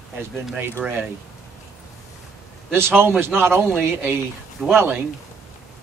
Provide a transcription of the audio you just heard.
Has been made ready. This home is not only a dwelling,